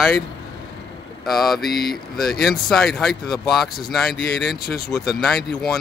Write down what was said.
The inside height of the box is 98 inches with a 91